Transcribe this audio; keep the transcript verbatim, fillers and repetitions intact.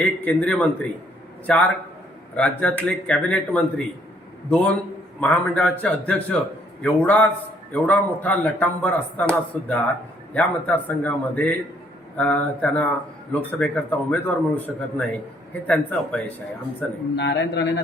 एक केंद्रीय मंत्री, चार राज्यातले कॅबिनेट मंत्री, दोन महामंडळाचे अध्यक्ष, एवढा एवढा मोठा लटांबर असताना सुद्धा या मतदारसंघामध्ये अ, त्यांना लोकसभेकरता उमेदवार मिळू शकत नाही, हे त्यांचं अपयश आहे, आमचं नाही. नारायण राणेंना.